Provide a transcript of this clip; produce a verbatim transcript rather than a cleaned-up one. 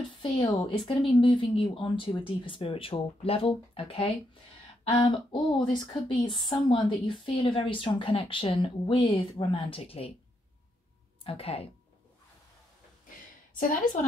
Feel is gonna be moving you onto a deeper spiritual level, okay? Um, or this could be someone that you feel a very strong connection with romantically. Okay. So that is what